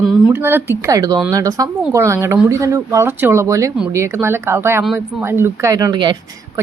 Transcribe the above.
മുടി നല്ല തിക്കായിട്ട് തോന്നുന്നു കേട്ടോ. സംഭവം കൊള്ളാം കേട്ടോ. മുടി നല്ല വളർച്ചയുള്ള പോലെ, മുടിയൊക്കെ നല്ല കളറായി. അമ്മ ഇപ്പം ലുക്കായിട്ടുണ്ട് ഗ്യാസ്.